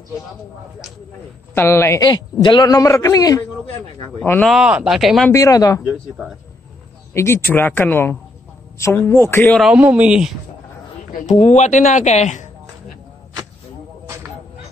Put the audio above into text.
Telek. Njaluk nomor rekening. Ono, tak kei mampir to. Yo sitok. Iki juragan wong. Sewoge ora umum iki. Buat ini akeh.